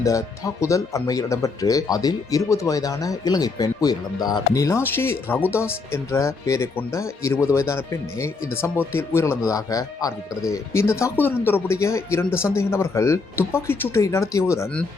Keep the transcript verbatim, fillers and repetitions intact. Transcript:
இந்த தாக்குதல் அண்மையில் இடம்பெற்று அதில் இருபது வயதான இலங்கை பெண் உயிரிழந்தார். நிலாஷி ரகுதாஸ் என்ற பெயரை கொண்ட இருபது வயதான பெண்ணே இந்த சம்பவத்தில் உயிரிழந்ததாக அறிவிக்கிறது. இந்த தாக்குதலுடன் தொடர்புடைய இரண்டு சந்தேக நபர்கள் துப்பாக்கிச் சூட்டை நடத்தியவுடன்.